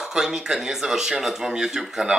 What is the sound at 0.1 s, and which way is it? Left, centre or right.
A woman's voice, centre.